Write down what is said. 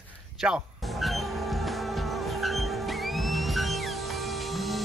Ciao!